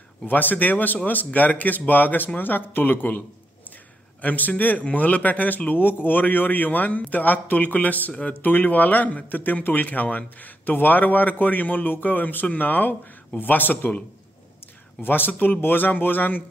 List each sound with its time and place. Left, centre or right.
0.3 s a man's voice: left
15.0 s a man's voice: left